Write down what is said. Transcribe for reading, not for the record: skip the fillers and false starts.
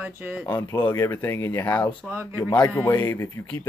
Unplug everything in your house. Your microwave, if you keep